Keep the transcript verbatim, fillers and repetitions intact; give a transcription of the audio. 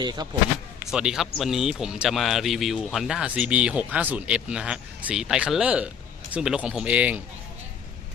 ครับผม สวัสดีครับ วันนี้ผมจะมารีวิว Honda ซี บี หกห้าศูนย์ เอฟ นะฮะ สี Tricolor ซึ่งเป็นรถของผมเอง